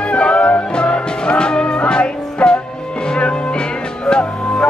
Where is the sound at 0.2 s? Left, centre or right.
Left.